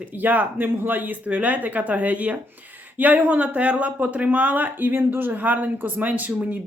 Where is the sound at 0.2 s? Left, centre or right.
Right.